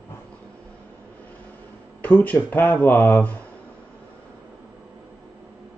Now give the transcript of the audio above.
Pooch of Pavlov.